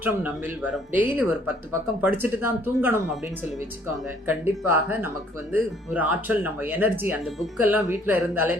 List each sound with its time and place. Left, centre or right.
0.0 s speech: centre
4.3 s speech: centre